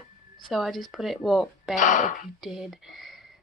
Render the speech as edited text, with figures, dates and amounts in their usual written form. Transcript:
So I just put it, well, bad if you did.